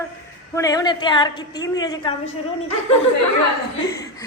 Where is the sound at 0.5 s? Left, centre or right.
Centre.